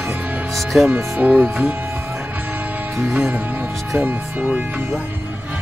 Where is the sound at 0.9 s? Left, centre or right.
Right.